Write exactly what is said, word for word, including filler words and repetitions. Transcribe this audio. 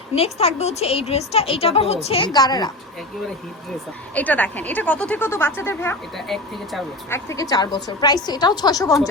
Next থাকবে হচ্ছে এই ড্রেসটা, এটা আবার হচ্ছে গারারা। একেবারে হিট ড্রেস। এটা দেখেন, এটা কত থেকে কত বাচ্চাদের ভাইয়া? এটা এক থেকে চার বছর। এক থেকে চার বছর। প্রাইস এটাও ছয়শো পঞ্চাশ।